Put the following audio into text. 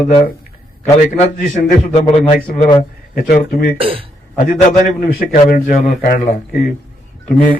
काल एकनाथजी शिंदे सुद्धा मला, नाईक साहेब, जरा याच्यावर तुम्ही, अजितदादांनी पण विषय कॅबिनेटच्या काढला की तुम्ही.